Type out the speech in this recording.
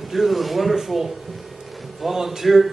Due to the wonderful volunteer